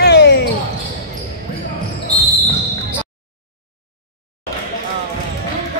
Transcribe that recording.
Hey.